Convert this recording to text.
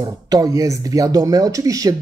To jest wiadome. Oczywiście.